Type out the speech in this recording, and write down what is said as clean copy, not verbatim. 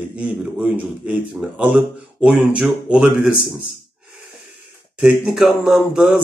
İyi bir oyunculuk eğitimi alıp oyuncu olabilirsiniz. Teknik anlamda.